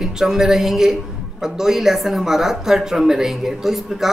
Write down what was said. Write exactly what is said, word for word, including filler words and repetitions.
Term में रहेंगे और दो ही लेसन हमारा थर्ड टर्म में रहेंगे। तो इस प्रकार।